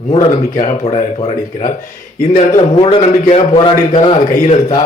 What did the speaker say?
மூட நம்பிக்கையாக போராடி இருக்கிறார். இந்த இடத்துல மூட நம்பிக்கையாக போராடி இருக்காரு. அது கையில் எடுத்தா.